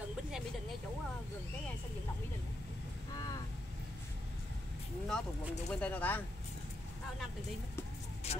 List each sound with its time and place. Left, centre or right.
5.0 s speech: centre
8.2 s vehicle: left